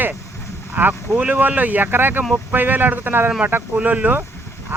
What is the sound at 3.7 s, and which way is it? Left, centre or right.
Speech, right.